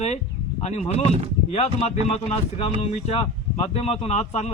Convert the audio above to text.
आणि म्हणून याच माध्यमातून आज श्रीरामनवमीच्या माध्यमातून आज चांगला.